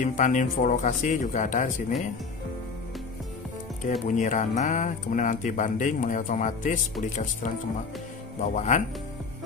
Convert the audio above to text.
Simpan info lokasi juga ada di sini. Oke, bunyi rana, kemudian anti banding mulai otomatis, pulihkan setelan bawaan.